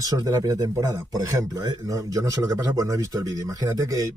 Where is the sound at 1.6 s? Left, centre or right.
Right.